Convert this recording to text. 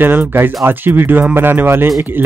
Channel. Guys आज की video हम बनाने वाले हैं एक।